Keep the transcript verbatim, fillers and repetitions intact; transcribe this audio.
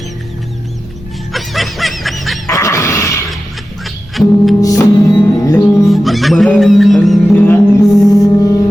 Ah! Sino lang naman ang nais.